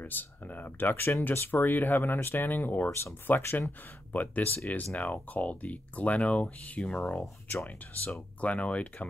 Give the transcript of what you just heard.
There's an abduction, just for you to have an understanding, or some flexion, but this is now called the glenohumeral joint. So glenoid coming